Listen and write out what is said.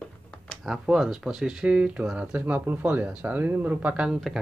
AVO harus posisi 250 volt ya, soalnya ini merupakan tegangan.